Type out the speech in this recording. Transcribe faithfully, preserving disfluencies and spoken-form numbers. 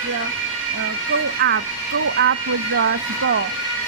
Uh, go up, go up the spool.